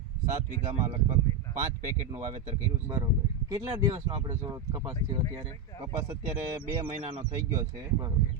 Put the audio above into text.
7 વીઘામાં લગભગ 5 પેકેટનું વાવેતર કર્યું છે. બરોબર. કેટલા દિવસનો આપણે કપાસ થયો અત્યારે? કપાસ અત્યારે 2 મહિનાનો થઈ ગયો છે. બરોબર.